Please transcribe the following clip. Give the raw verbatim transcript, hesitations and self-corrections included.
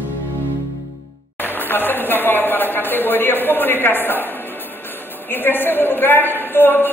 Passamos agora para a categoria Comunicação. Em terceiro lugar, todos.